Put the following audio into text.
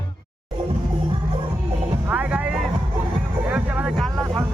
Hi guys, এই হচ্ছে আমাদের কালনা।